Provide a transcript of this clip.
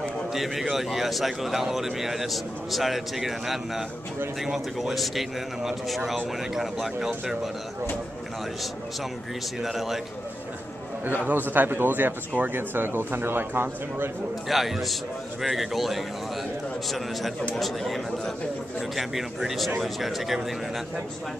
D'Amigo, he cycled down low to me, and I just decided to take it in net. And thinking about the goalie skating in, I'm not too sure how it went. It kind of blacked out there, but you know, just something greasy that I like. Are those the type of goals you have to score against a goaltender like Conz? Yeah, he's a very good goalie. You know, he stood on his head for most of the game, and you know, can't beat him pretty, so he's got to take everything in the net.